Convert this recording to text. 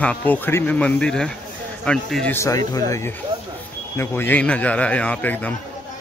हाँ, पोखरी में मंदिर है। आंटी जी साइड हो जाइए। देखो यही नज़ारा है यहाँ पे एकदम।